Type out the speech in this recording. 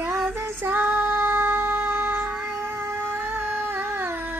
Other side.